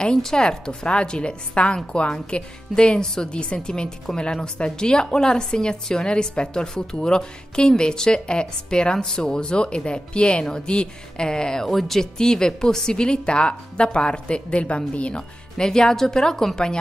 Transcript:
È incerto, fragile, stanco anche, denso di sentimenti come la nostalgia o la rassegnazione rispetto al futuro, che invece è speranzoso ed è pieno di oggettive possibilità da parte del bambino. Nel viaggio però accompagniamo